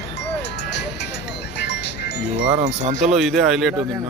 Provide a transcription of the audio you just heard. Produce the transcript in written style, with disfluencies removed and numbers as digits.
ఈ వారం సంతలో ఇదే హైలైట్ ఉంది.